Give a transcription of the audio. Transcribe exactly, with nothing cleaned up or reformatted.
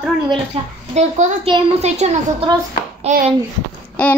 Otro nivel, o sea, de cosas que hemos hecho nosotros en, en